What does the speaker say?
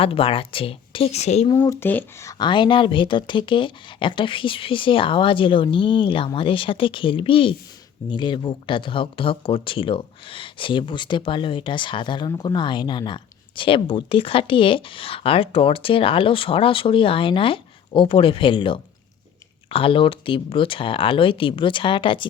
বাড়াচ্ছে। ঠিক সেই মুহূর্তে আয়নার ভেতর থেকে একটা ফিসফিসে আওয়াজ এলো, নীল, আমাদের সাথে খেলবি? নীলের বুকটা ধক ধক করছিল। সে বুঝতে পারলো এটা সাধারণ কোনো আয়না না। সে বুদ্ধি খাটিয়ে আর টর্চের আলো সরাসরি আয়নায় ওপরে ফেলল। আলোয় তীব্র ছায়াটা।